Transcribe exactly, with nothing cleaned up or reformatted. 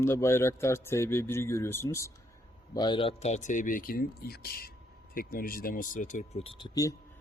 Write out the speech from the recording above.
Bayraktar T B biri görüyorsunuz. Bayraktar T B ikinin ilk teknoloji demonstratör prototipi.